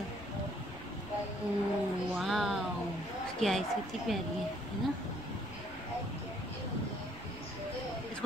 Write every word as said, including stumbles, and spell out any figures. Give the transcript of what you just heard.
Oh wow, उसकी eyes कितनी प्यारी है, है ना। इसको।